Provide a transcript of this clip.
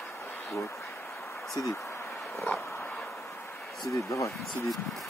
Вот. Сидит. Сидит, давай, сидит.